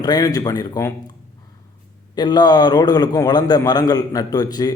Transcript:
Drainage பண்ணியிருக்கோம். எல்லா ரோடுகளுக்கும் வளர்ந்த மரங்கள் நட்டு வச்சு.